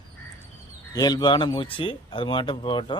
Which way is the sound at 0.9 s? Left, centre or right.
Centre.